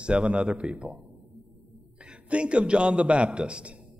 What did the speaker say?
Seven other people. Think of John the Baptist.